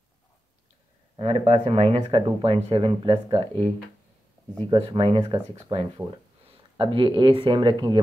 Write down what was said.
हमारे पास है माइनस का 2.7 प्लस का a is equals minus का 6.4। अब ये a same रखेंगे।